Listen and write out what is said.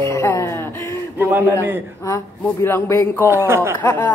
Gimana nih? Hah? Mau bilang bengkok.